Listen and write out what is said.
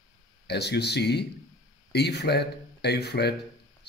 As you see, E flat, A flat,